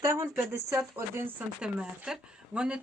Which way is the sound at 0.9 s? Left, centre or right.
Right.